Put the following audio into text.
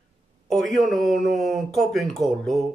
Oh, io non copio e incollo.